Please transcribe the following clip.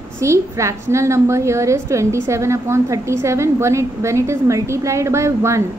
See, fractional number here is 27 upon 37. When it is multiplied by 1,